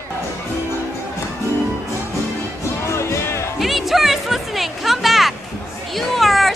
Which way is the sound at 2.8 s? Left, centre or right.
Left.